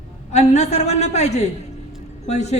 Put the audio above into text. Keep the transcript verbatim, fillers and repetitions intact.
अन्न सर्वांना पाहिजे, पण.